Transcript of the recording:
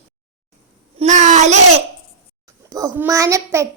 4. ബഹുമാനപ്പെട്ട.